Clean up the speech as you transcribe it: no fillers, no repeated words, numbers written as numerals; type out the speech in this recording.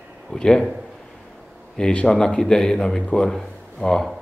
Ugye? És annak idején, amikor a